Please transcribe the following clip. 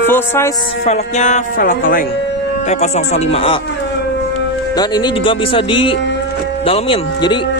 Full size velgnya velg kaleng T005A. Dan ini juga bisa didalemin. Jadi